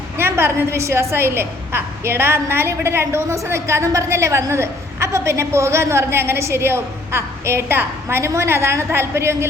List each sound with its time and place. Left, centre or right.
0.2 s a woman's voice: right